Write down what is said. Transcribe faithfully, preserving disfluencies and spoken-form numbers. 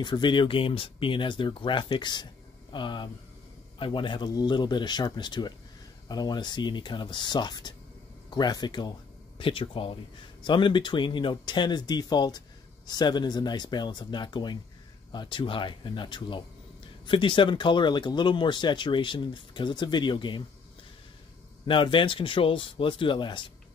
For video games, being as their graphics, um, I want to have a little bit of sharpness to it. I don't want to see any kind of a soft graphical picture quality. So I'm in between, you know, ten is default, seven is a nice balance of not going uh, too high and not too low. fifty-seven color, I like a little more saturation because it's a video game. Now advanced controls, well, let's do that last.